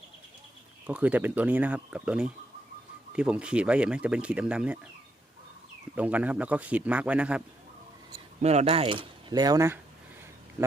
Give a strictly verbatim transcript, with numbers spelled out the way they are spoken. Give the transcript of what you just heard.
ก็คือจะเป็นตัวนี้นะครับ กับตัวนี้ ที่ผมขีดไว้เห็นไหมจะเป็นขีดดำๆเนี่ย ตรงกันนะครับ แล้วก็ขีด mark ไว้นะครับ เมื่อเราได้แล้วนะ